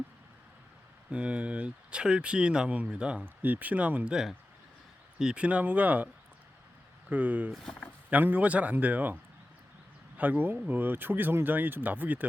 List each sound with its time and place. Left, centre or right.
1.1 s speech: centre
7.1 s speech: centre
7.5 s speech: centre
8.1 s speech: right
10.2 s speech: right